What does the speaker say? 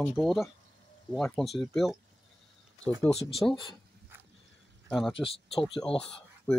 Border. Wife wanted it built, so I built it myself, and I've just topped it off.